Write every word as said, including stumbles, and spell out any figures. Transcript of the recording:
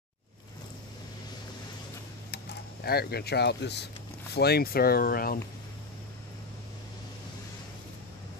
All right, we're gonna try out this flamethrower around.